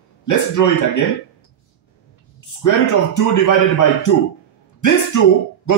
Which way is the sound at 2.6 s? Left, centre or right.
Left.